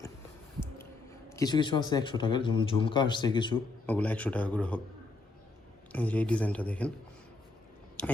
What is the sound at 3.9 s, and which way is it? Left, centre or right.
Speech, centre.